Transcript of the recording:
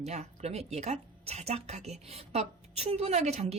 그러면 얘가 자작하게 막 충분하게 장기.